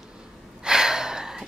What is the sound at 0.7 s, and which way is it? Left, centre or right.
Gasp, centre.